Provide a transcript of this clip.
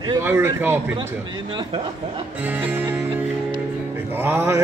If I were a carpenter. If I